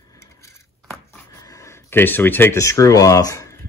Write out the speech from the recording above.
Okay, so we take the screw off.